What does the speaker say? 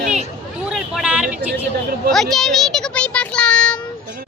தூறல் போட ஆரம்பிச்சிச்சு. ஓகே, வீட்டுக்கு போய் பார்க்கலாம்.